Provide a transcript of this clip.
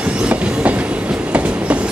(no speech)